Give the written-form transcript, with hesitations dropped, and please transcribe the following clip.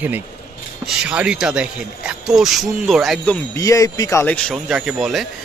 শাড়িটা দেখেন এত সুন্দর, একদম ভিআইপি কালেকশন যাকে বলে।